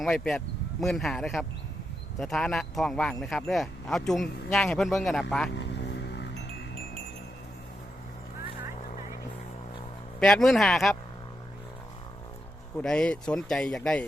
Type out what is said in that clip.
ไว้85,000นะครับ สถานะท้องว่างนะครับเด้อเอาจุงย่างให้เพิ่นเบิ่งกันนะป๋า85,000ครับ ผู้ใดสนใจอยากได้